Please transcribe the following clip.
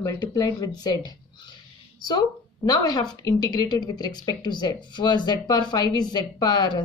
Multiplied with z. So now I have integrated with respect to z. For z power 5 is z power